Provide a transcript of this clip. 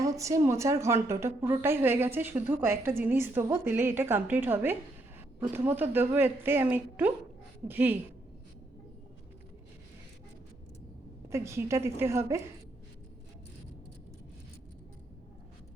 হচ্ছে মোচার ঘন্টটা পুরোটাই হয়ে গেছে, শুধু কয়েকটা জিনিস দেবো, দিলে এটা কমপ্লিট হবে। প্রথমত দেবো এতে আমি একটু ঘি, তো ঘিটা দিতে হবে।